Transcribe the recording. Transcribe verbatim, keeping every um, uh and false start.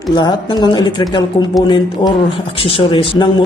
Lahat ng mga electrical component or accessories ng.